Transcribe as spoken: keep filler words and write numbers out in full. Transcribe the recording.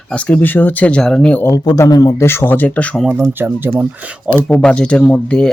আজকের বিষয় হচ্ছে, যারা নিয়ে অল্প দামের মধ্যে সহজে একটা সমাধান চান, যেমন অল্প বাজেটের মধ্যে।